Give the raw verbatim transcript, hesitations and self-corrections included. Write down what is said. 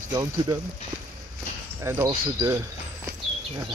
Done to them, and also the yeah,